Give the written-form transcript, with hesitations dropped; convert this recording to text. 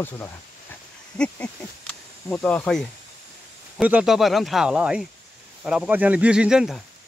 म त खै यो त तपाईँहरूलाई पनि थाहा होला है, र अब कतिजनाले बिर्सिन्छ नि त।